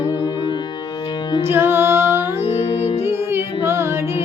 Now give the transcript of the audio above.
যাই যে বারে।